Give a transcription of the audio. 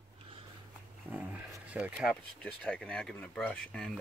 So the carpet's just taken out, given a brush, and